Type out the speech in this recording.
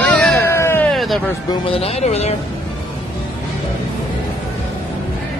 Hey, the first boom of the night over there.